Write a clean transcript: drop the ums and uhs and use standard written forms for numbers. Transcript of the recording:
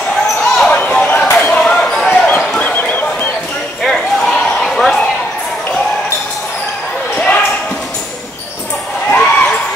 Eric, first.